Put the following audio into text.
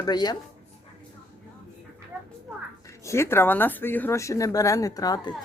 Тебе є? Хитра, вона свої гроші не бере, не тратить.